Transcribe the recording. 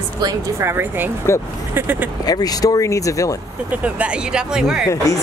Just blamed you for everything. Good. Every story needs a villain. That you definitely were. These